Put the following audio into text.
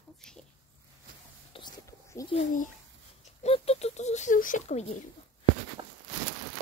Hovšie. To ste tu už videli. No to ste už všetko videli.